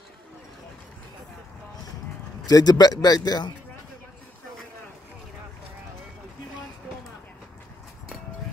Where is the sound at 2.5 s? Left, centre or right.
Left.